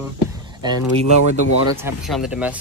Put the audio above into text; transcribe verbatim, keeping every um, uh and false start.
And we lowered the water temperature on the domestic.